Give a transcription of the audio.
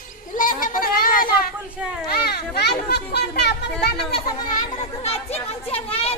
పిల్లలకి ఏమన్నా కావాలా? కాలు మొక్కుంటా అమ్మని దండం చేస్తామని ఆంధ్ర వచ్చి మంచిగా న్యాయం.